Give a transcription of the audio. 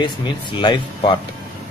Base means life part.